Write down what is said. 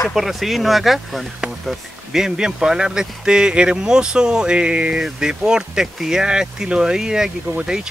Gracias por recibirnos acá. Juan, ¿cómo estás? Bien, bien, para hablar de este hermoso deporte, actividad, estilo de vida que, como te he dicho,